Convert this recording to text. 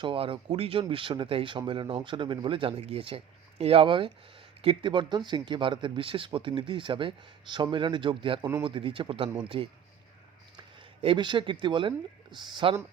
সহ আরও 20 জন বিশ্ব নেতা এই সম্মেলনে অংশ নেবেন বলে জানা গিয়েছে। এই আবহে কীর্তিবর্ধন সিংকে ভারতের বিশেষ প্রতিনিধি হিসাবে সম্মেলনে যোগ দেওয়ার অনুমতি দিয়েছে প্রধানমন্ত্রী। এই বিষয়ে কীর্তি বলেন,